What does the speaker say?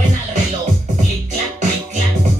Suena el reloj, clic, clac, clic, clac.